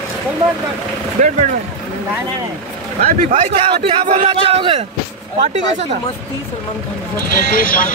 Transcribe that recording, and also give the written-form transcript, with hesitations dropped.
बैठ बैठ बैठ। भाई, क्या क्या बोलना चाहोगे? पार्टी कैसा था? मस्ती, सलमान खान के साथ बैठे बात।